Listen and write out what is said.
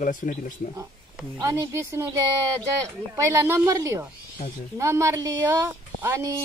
सुनाइदिनुहोस् न। अनि विष्णुले पहिला नम्बर लियो। नम्बर लियो अनि।